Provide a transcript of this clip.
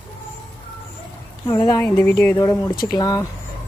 அவ்வளோதான், இந்த வீடியோ இதோட முடிச்சுக்கலாம்.